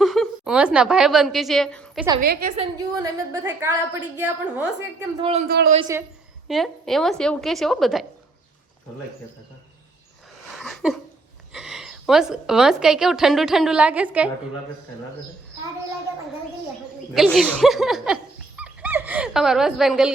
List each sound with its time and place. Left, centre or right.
0.0 s a woman's voice: centre
2.2 s a woman's voice: right; by 5.3 s centre
5.3 s a man's voice: right
6.5 s a woman's voice: centre
10.5 s a sound: centre
11.5 s a woman's voice: centre
17.2 s dog: centre